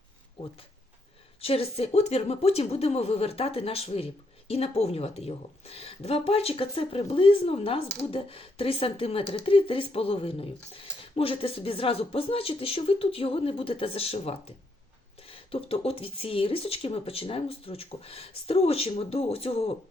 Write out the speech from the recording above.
От. Через цей отвір ми потім будемо вивертати наш виріб і наповнювати його. Два пальчика — це приблизно в нас буде 3 см, 3-3,5. Можете собі зразу позначити, що ви тут його не будете зашивати. Тобто от від цієї рисочки ми починаємо строчку. Строчимо до цього.